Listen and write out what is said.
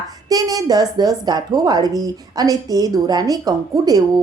તેને 10 10 ગાંઠો વાળવી અને તે દોરાને કંકુ દેવો.